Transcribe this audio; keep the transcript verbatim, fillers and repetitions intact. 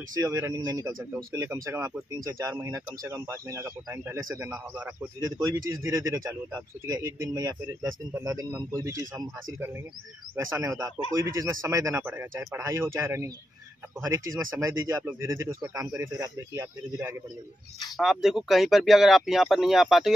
से अभी रनिंग नहीं निकल सकता। उसके लिए कम से कम आपको तीन से चार महीना, कम से कम पाँच महीना का आपको टाइम पहले से देना होगा। और आपको धीरे धीरे कोई भी चीज़ धीरे धीरे चालू होता है। आप सोचिए एक दिन में या फिर दस दिन पंद्रह दिन में हम कोई भी चीज़ हम हासिल कर लेंगे, वैसा नहीं होता। आपको कोई भी चीज़ में समय देना पड़ेगा, चाहे पढ़ाई हो चाहे रनिंग हो, आपको हर एक चीज़ में समय दीजिए। आप लोग धीरे धीरे उस पर काम करिए, फिर आप देखिए आप धीरे धीरे आगे बढ़ जाइए। आप देखो कहीं पर भी अगर आप यहाँ पर नहीं आ पाते।